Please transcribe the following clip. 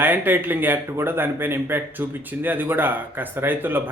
Land titling act కూడా దానిపైన impact చూపించింది. అది కూడా కాస్త రైతుల్లో.